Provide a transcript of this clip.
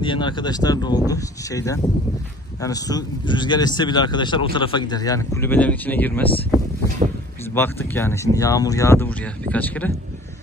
Diyen arkadaşlar da oldu şeyden. Yani su rüzgar esse bile arkadaşlar o tarafa gider. Yani kulübelerin içine girmez. Biz baktık yani şimdi yağmur yağdı buraya birkaç kere.